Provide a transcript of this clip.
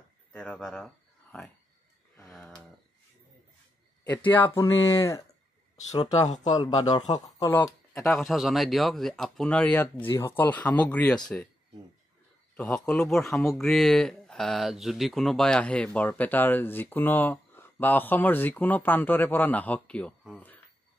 13 12। হয়। এতিয়া আপুনি শ্ৰোতাসকল বা দৰ্শকসকলক এটা কথা জনাই দিয়ক যে আপোনাৰ ইয়াত যিসকল সামগ্ৰী আছে, তো সকলোবোৰ সামগ্ৰী যদি কোনোবাই আহে বৰপেটাৰ যিকোনো বা অসমৰ যিকোনো প্ৰান্তৰে পৰা নাহক কিয়।